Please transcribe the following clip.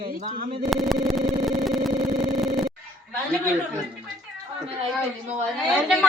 అయిపోయింది. మా వదిన.